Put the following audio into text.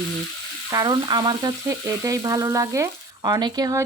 কারণ আমার কাছে এটাই ভালো লাগে। অনেকে হয়।